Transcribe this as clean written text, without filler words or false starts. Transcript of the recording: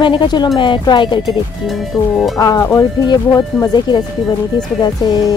मैंने कहा चलो मैं ट्राई करके देखती हूँ। तो और फिर ये बहुत मज़े की रेसिपी बनी थी, इस वजह से।